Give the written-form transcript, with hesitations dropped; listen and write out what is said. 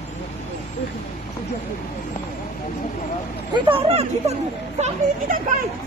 თვითონ რა, თვითონ სახლი იყიდა.